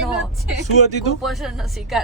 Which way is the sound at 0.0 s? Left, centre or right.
Centre.